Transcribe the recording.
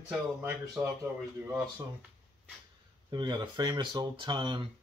Intel and Microsoft always do awesome. Then we got a famous old-time